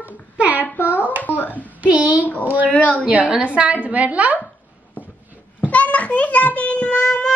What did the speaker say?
Purple, pink و rose. يلا أنا ساعد بيرلا. لا nog niet laten, mama.